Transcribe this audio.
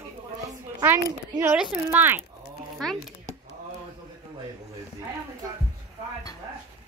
No, this is mine. Huh? Always look at the label, Lizzie. I only got 5 left.